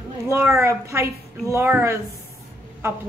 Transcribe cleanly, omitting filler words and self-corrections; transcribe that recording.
Laura's up.